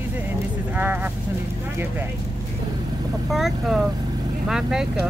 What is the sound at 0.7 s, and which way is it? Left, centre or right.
Speech, centre.